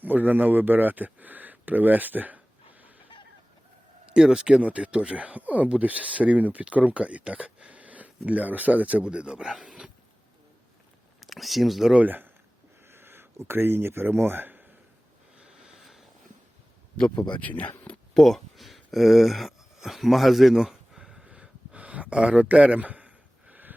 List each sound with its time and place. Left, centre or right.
0.0 s speech: right
4.2 s speech: centre
4.6 s speech: right
9.0 s speech: right
11.2 s speech: centre
12.0 s speech: right
12.9 s speech: right
15.4 s a sound: centre
15.8 s a sound: centre
17.4 s speech: left
18.1 s speech: centre
21.2 s a sound: right